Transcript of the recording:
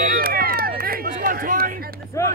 Let's go, Tori.